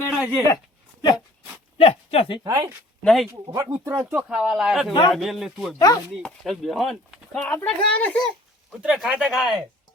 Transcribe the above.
બેઠા છે. લે લે, ક્યાં છે? હાય. નહીં. કૂતરા ચો ખાવા લાયા છે? મેલ ને તું મેલ ની. ચાલ બેહોન. આપણે ખાવાના છે. કૂતરા ખાતા ખાય.